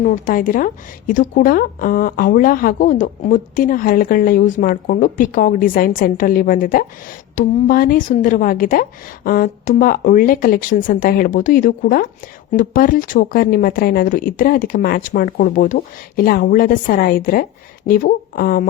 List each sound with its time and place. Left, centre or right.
0.0 s a woman's voice: left